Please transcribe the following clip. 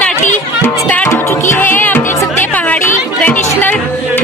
नाटी start हो चुकी है। आप देख सकते हैं पहाड़ी ट्रेडिशनल।